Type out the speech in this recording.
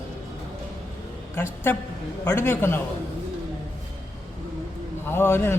ಕಷ್ಟ ಪಡಬೇಕು ನಾವು, ಆವಾಗಲೇ.